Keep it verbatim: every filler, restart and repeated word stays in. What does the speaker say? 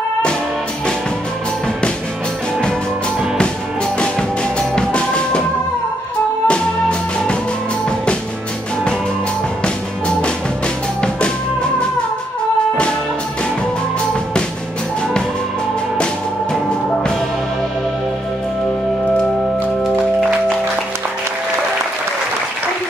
Thank you.